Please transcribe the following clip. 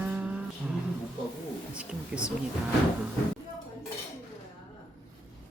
맛있게 먹겠습니다.